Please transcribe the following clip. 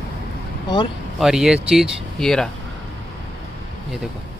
और ये चीज़ ये रहा, ये देखो।